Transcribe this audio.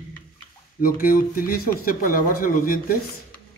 Lo que utiliza usted para lavarse los dientes.